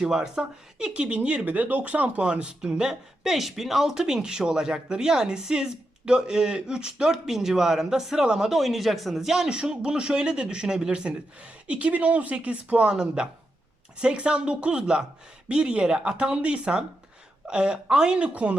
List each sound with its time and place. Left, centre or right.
0.0 s speech: centre
3.2 s speech: centre